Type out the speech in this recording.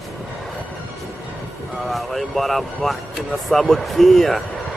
Ah, vai embora a máquina Samuquinha.